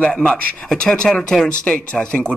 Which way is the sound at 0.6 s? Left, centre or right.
Centre.